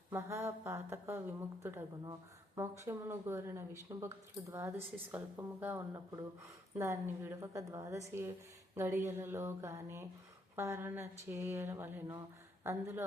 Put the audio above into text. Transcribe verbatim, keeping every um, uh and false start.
మహాపాతక విముక్తుడగును. మోక్షమును గోరిన విష్ణుభక్తులు ద్వాదశి స్వల్పముగా ఉన్నప్పుడు దానిని విడవక ద్వాదశి గడియలలోగానే పారణ చేయవలెను. అందులో.